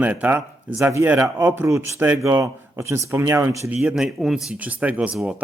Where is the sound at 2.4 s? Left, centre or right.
Right.